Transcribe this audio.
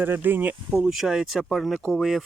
Всередині виходить парниковий.